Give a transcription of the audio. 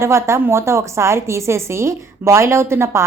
తర్వాత మూత ఒకసారి తీసేసి బాయిల్ అవుతున్న